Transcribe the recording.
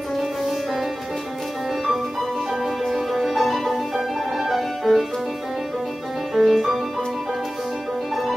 (no speech)